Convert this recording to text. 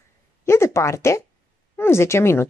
E departe? În 10 minute.